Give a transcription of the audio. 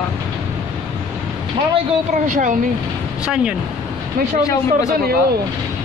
Baka may GoPro sa Xiaomi. Saan yun? May Xiaomi store Xiaomi ba sa dun eh, baba? oo.